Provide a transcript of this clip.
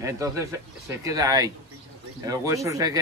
Entonces se queda ahí. El hueso se queda.